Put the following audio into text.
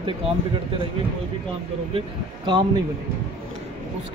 काम बिगड़ते रहेंगे, कोई भी काम करोगे काम नहीं बनेगा।